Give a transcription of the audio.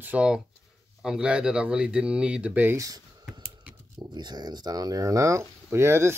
So I'm glad that I really didn't need the base. Move these hands down there now. But yeah, this